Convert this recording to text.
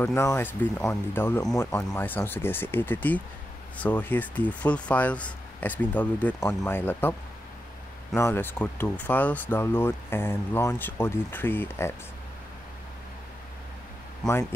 So now has been on the download mode on my Samsung Galaxy A30. So here's the full files has been downloaded on my laptop. Now let's go to files, download and launch Odin 3 apps. Mine